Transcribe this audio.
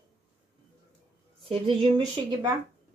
Sebze cümbüşü gibi.